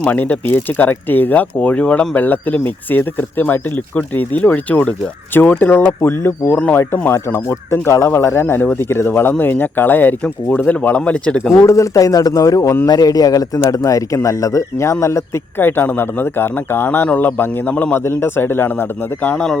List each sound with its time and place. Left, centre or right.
0.0 s speech: left
11.5 s a man's voice: left
15.5 s speech: left